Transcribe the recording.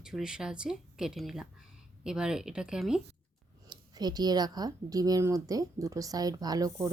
ছুরির সাহায্যে কেটে নিলাম। এবার এটাকে আমি ফেটিয়ে রাখা ডিমের মধ্যে দুটো সাইড ভালো করে।